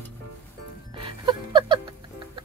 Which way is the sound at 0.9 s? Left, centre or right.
Centre.